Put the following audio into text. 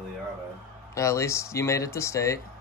At least you made it to state.